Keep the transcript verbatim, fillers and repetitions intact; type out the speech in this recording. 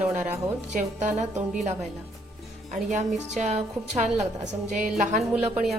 बनवणार आहोत जेवताना तोंडी लावायला. आणि या मिरच्या खूप छान लागतात, असं म्हणजे लहान मुलं पण या.